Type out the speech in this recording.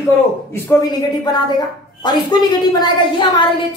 करो, इसको भी निगेटिव बना देगा और इसको निगेटिव बनाएगा। ये हमारे लिए।